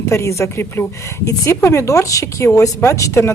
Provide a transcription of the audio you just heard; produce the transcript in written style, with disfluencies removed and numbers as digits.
Коментарі закріплю. І ці помідорчики, ось, бачите, на